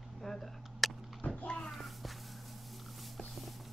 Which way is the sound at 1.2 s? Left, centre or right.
Left.